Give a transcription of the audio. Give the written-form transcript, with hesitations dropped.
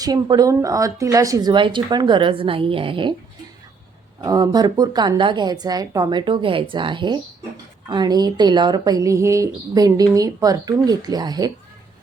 शिंपडून तिला शिजवायची पण गरज नाही आहे. भरपूर कांदा घ्यायचा आहे, टोमॅटो घ्यायचा आहे आणि तेलावर पहिली ही भेंडी मी परतून घेतली आहे.